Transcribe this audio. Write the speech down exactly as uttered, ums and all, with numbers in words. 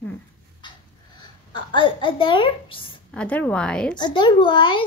Hmm. Uh, others. Otherwise. Otherwise.